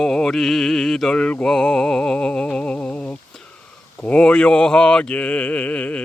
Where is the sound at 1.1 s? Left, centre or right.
Left.